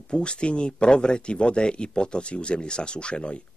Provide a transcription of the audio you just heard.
Pustinji provreti vode i potoci u zemlji sasušenoj.